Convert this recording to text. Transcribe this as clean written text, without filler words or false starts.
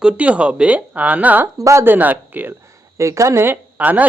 বাক্যটি হবে আনা বাদে নাক্কেল। এখানে আনা।